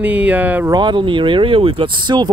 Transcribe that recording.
In the Rydalmere area, we've got Silver